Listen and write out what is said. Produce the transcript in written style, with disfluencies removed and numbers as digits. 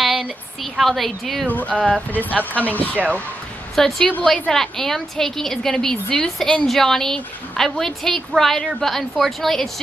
And see how they do for this upcoming show. So the two boys that I am taking is going to be Zeus and Johnny. I would take Ryder, but unfortunately it's